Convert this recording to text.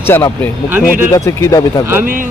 চান আপনি মুখ্যমন্ত্রীর কাছে কি দাবি থাকবে? আমি।